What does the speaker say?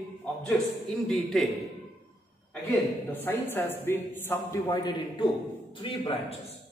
Objects in detail. Again, the science has been subdivided into three branches.